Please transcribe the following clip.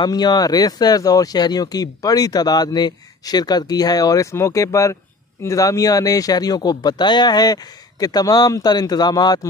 Racers और शहरियों की बड़ी तादाद ने शिरकत की है। और इस मौके पर इंतज़ामिया ने शहरियों को बताया है कि तमाम तर इंतज़ामात।